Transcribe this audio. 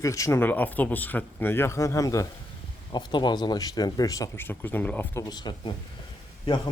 42 nömrəli avtobus xəttinə yaxın, həm də avtovağzala işləyən 569 nömrəli avtobus xəttinə yaxın.